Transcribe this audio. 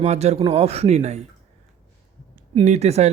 মাছ যাওয়ার কোনো অপশনই নাই। নিতে চাইলে।